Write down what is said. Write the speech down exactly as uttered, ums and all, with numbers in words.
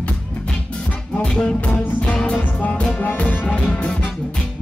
And when I smile, I smile, I smile, I smile,